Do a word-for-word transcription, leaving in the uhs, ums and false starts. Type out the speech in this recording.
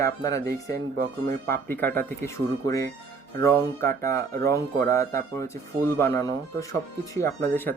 আপনারা দেখছেন বক্রমের পাপড়ি কাটা থেকে শুরু করে রং কাটা, রং করা, তারপর হচ্ছে ফুল বানানো, তো সব কিছুই আপনাদের সাথে।